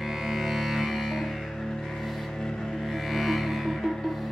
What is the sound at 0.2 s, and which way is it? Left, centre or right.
Music, centre.